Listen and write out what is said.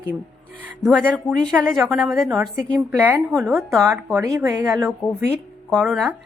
2020 সালে যখন আমাদের নর্থ সিকিম প্ল্যান হলো, তারপরেই হয়ে গেল কোভিড, করোনা।